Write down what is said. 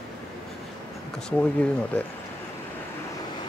なんかそういうので。